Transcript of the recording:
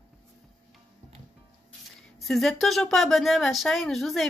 Si vous n'êtes toujours pas abonné à ma chaîne, je vous invite.